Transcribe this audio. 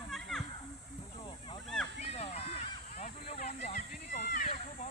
놔줘, 놔줘, 뛴다. 놔주려고 하는데 안 뛰니까 어떻게 해요? 저.